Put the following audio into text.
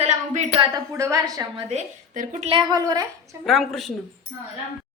चला मग भेटू आता पुढं वारशामध्ये. तर कुठल्या हॉलवर आहे? रामकृष्ण. हा, राम.